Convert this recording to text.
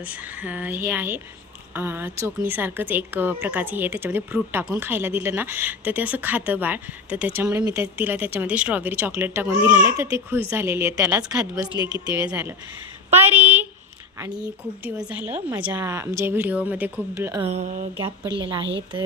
हे आहे चोकणीसारखंच एक प्रकारचे हे आहे. त्याच्यामध्ये फ्रूट टाकून खायला दिलं ना तर ते असं खातं बाळ. तर त्याच्यामुळे मी तिला त्याच्यामध्ये स्ट्रॉबेरी चॉकलेट टाकून दिलेलं आहे, तर ते खुश झालेली आहे. त्यालाच खात बसले किती वेळ झालं परी. आणि खूप दिवस झालं माझ्या म्हणजे व्हिडिओमध्ये खूप गॅप पडलेला आहे तर.